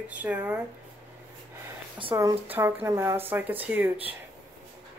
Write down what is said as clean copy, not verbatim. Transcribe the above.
Shower. That's what I'm talking about. It's like it's huge.